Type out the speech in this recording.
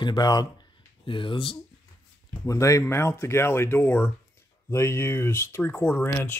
About is when they mount the galley door, they use 3/4 inch.